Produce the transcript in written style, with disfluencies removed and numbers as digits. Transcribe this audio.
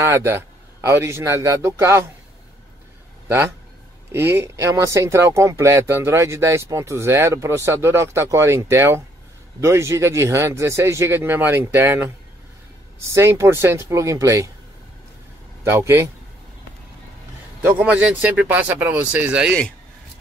A originalidade do carro, tá? E é uma central completa, Android 10.0, processador octa-core Intel, 2 GB de RAM, 16 GB de memória interna, 100% plug and play. Tá ok? Então, como a gente sempre passa para vocês aí,